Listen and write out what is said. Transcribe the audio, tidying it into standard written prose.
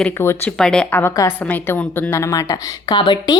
దగ్గరికి వచ్చి పడే అవకాశం అయితే ఉంటుందన్నమాట. కాబట్టి.